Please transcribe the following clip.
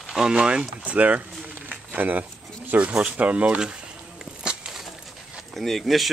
Online, it's there, and a third horsepower motor. And the ignition.